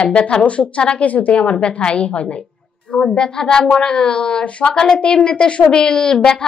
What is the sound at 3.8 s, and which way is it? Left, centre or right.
A woman's voice, left.